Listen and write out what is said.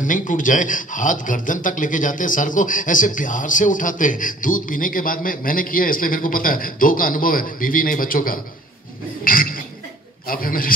नहीं टूट जाए, हाथ गर्दन तक लेके जाते हैं, सर को ऐसे प्यार से उठाते हैं। दूध पीने के बाद में, मैंने किया इसलिए मेरे को पता है, दो का अनुभव है, बीवी नहीं बच्चों का। आप है मेरे।